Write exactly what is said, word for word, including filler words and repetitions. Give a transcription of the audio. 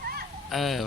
เออ